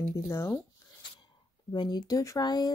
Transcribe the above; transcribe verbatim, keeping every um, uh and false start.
Below. When you do try it.